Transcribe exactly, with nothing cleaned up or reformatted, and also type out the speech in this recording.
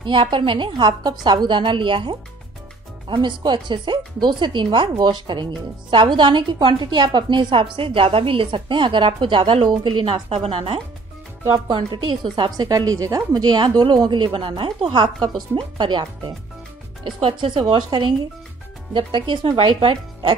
यहाँ पर मैंने हाफ कप साबूदाना लिया है। हम इसको अच्छे से दो से तीन बार वॉश करेंगे। साबूदाने की क्वांटिटी आप अपने हिसाब से ज़्यादा भी ले सकते हैं। अगर आपको ज़्यादा लोगों के लिए नाश्ता बनाना है तो आप क्वांटिटी इस हिसाब से कर लीजिएगा। मुझे यहाँ दो लोगों के लिए बनाना है तो हाफ कप उसमें पर्याप्त है। इसको अच्छे से वॉश करेंगे जब तक कि इसमें वाइट वाइट।